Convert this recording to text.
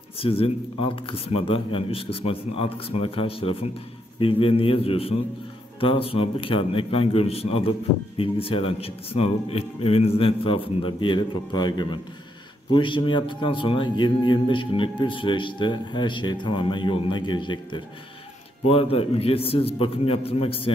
sizin alt kısma da, yani üst kısma sizin, alt kısma da karşı tarafın bilgilerini yazıyorsunuz. Daha sonra bu kağıdın ekran görüntüsünü alıp bilgisayardan çıktısını alıp evinizin etrafında bir yere toprağa gömün. Bu işlemi yaptıktan sonra 20-25 günlük bir süreçte her şey tamamen yoluna girecektir. Bu arada ücretsiz bakım yaptırmak isteyen